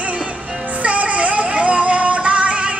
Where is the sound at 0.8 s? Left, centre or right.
Right.